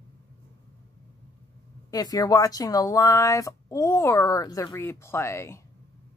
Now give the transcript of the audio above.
If you're watching the live or the replay.